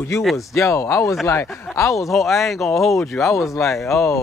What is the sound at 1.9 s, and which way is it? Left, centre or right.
Speech, centre.